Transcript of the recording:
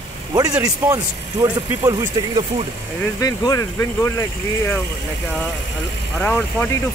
What is the response towards the people who is taking the food? It has been good. It's been good. Like we around 40 to